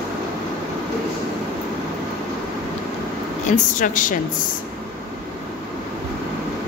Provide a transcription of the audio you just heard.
Instructions.